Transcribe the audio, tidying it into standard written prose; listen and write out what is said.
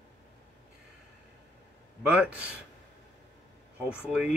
But hopefully